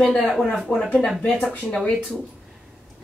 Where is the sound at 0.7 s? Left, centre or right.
Left.